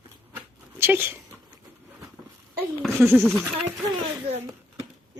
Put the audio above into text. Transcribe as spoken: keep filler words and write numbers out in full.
Çek. Ay, çıkartamadım.